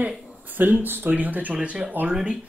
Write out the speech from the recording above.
Films তৈরি হতে চলেছে অলরেডি।